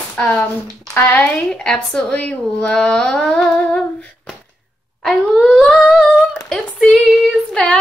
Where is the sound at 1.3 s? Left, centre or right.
Centre.